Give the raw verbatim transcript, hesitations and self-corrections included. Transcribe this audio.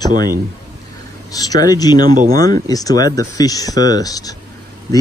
Between. Strategy number one is to add the fish first.